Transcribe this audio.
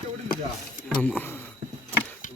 ஆமாம்.